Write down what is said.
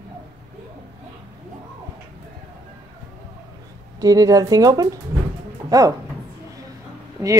Do you need to have the thing open? Oh. You